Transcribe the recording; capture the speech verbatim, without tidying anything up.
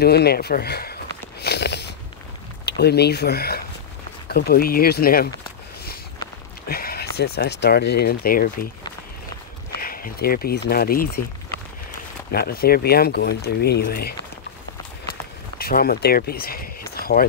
Doing that for with me for a couple of years now, since I started in therapy. And therapy is not easy. Not the therapy I'm going through anyway. Trauma therapy is, is hard.